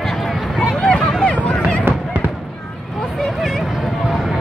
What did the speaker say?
红绿红绿，我切红绿，我 CP。